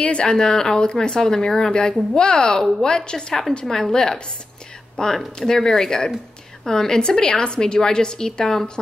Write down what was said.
And then I'll look at myself in the mirror and I'll be like, whoa, what just happened to my lips? But they're very good. And somebody asked me, do I just eat them